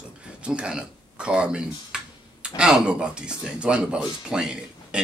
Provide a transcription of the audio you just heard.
Some kind of carbon. I don't know about these things. All I know about is playing it.